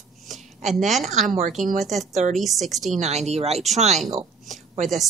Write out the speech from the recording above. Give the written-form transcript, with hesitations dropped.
And then I'm working with a 30, 60, 90 right triangle, where the